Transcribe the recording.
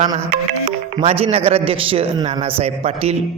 राणा, माजी नगराध्यक्ष नानासाहेब पाटील.